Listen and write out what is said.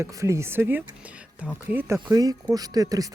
Флісові. Так, і такий коштує 300.